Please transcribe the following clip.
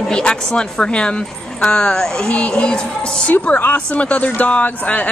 Be excellent for him. He's super awesome with other dogs.